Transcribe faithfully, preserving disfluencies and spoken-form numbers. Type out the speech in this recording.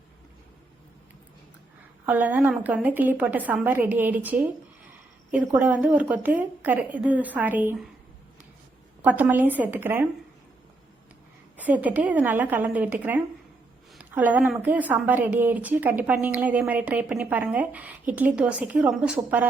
அவ்வளோதான், நமக்கு வந்து கிள்ளி போட்ட சாம்பார் ரெடி ஆயிடுச்சு. இது கூட வந்து ஒரு கொத்து கரு இது சாரி கொத்தமல்லியும் சேர்த்துக்கிறேன். சேர்த்துட்டு இதை நல்லா கலந்து விட்டுக்கிறேன். அவ்வளோதான், நமக்கு சாம்பார் ரெடி ஆயிடுச்சு. கண்டிப்பாக நீங்களும் இதே மாதிரி ட்ரை பண்ணி பாருங்கள். இட்லி தோசைக்கு ரொம்ப சூப்பராக.